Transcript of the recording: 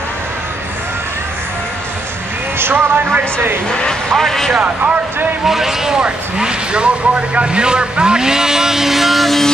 Shoreline Racing, Arnica, RJ Motorsports, your local Arnica dealer back in.